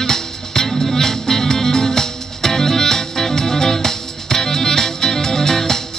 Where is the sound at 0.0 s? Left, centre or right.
Centre.